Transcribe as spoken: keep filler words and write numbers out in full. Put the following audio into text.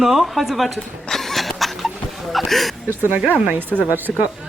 No, chodź zobaczyć. Już to nagrałam na Insta, zobacz, tylko.